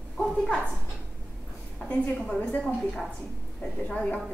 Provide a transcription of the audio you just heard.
Complicații. Atenție, când vorbesc de complicații, că deja eu iau.